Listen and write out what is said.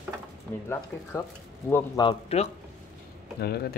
Mình lắp cái khớp vuông vào trước rồi.